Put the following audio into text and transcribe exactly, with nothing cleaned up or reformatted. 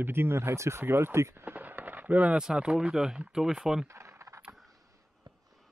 Die Bedingungen heute sicher gewaltig. Wir werden jetzt auch hier wieder da fahren.